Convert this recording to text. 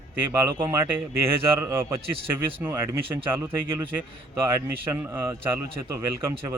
તે બાળકો માટે 2025-26નું એડમિશન ચાલુ થઈ ગયેલું છે. તો આ એડમિશન ચાલુ છે, તો welcome છે.